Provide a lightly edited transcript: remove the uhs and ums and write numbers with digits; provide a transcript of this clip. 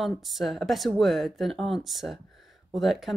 Answer, a better word than answer, although it can